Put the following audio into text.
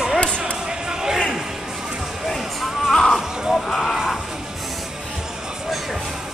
Jongens.